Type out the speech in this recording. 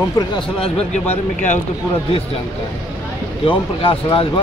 ओम प्रकाश राजभर के बारे में क्या हो तो पूरा देश जानता है कि ओम प्रकाश राजभर।